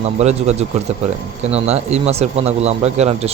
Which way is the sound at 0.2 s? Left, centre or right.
Right.